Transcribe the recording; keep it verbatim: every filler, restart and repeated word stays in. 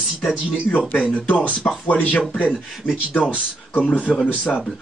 Citadine et urbaine, dense, parfois légère ou pleine, mais qui danse comme le ferait le sable.